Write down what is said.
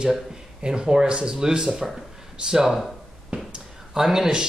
Egypt, and Horus is Lucifer. So I'm going to